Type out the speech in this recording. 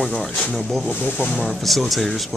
Guards. You know, both of them are facilitators.